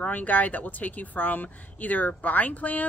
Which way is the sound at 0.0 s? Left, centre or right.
Left.